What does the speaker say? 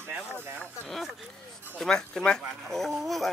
แล้วหมดแล้ว ขึ้นมา ขึ้นมา โอ้ย